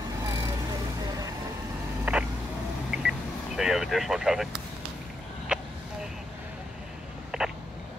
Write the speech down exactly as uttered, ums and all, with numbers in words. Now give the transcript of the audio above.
So you have additional traffic?